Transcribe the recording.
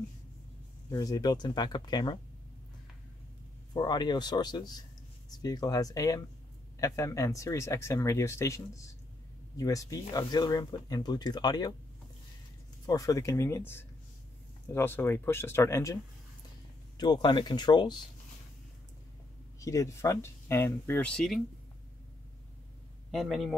There is a built-in backup camera. For audio sources, this vehicle has AM, FM, and Sirius XM radio stations, USB, auxiliary input, and Bluetooth audio. For further convenience, there's also a push-to-start engine, dual climate controls, heated front and rear seating, and many more.